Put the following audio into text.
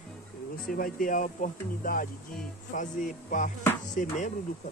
Você vai ter a oportunidade de fazer parte, ser membro do